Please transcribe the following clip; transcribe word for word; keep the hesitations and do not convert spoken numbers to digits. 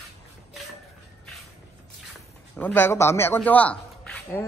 Con về con bảo mẹ con cho à?